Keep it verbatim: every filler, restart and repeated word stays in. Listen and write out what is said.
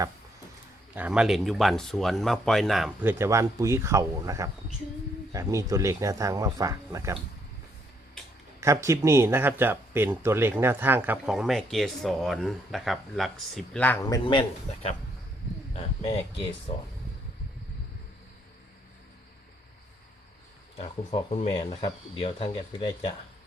อ่ามาเล่นอยู่บ้านสวนมาปล่อยน้ำเพื่อจะว่านปุ๋ยเข่านะครับ อ่ามีตัวเลขแนวทางมาฝากนะครับ ครับคลิปนี้นะครับจะเป็นตัวเลขแนวทางครับของแม่เกสรนะครับ หลักสิบล่างแม่นๆนะครับ อ่าแม่เกสร อ่าคุณพ่อคุณแม่นะครับ เดี๋ยวทางแกไปได้จะ